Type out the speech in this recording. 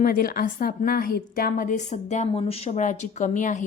मधील आस्थापना आहेत, त्यामध्ये सध्या मनुष्यबळाची कमी आहे.